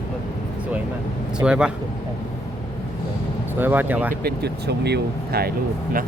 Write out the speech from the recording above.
สวยมาก สวยปะ สวยว่าจะวะ จะเป็นจุดชมวิวถ่ายรูปนะ